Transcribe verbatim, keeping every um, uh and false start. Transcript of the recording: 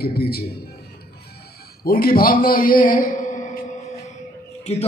के पीछे। उनकी भावना ये है कि।